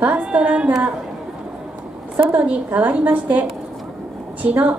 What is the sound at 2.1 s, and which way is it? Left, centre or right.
A woman's voice, right.